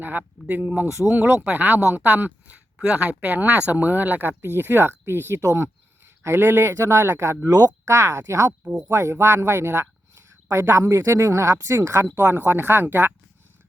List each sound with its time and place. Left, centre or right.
0.0 s speech: right
0.9 s speech: right
1.1 s speech: right
7.4 s speech: right
7.9 s speech: right
8.6 s speech: centre
8.9 s speech: right
12.4 s speech: right